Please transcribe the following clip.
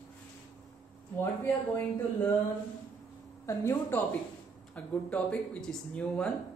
What we are going to learn? A new topic, a good topic which is new one.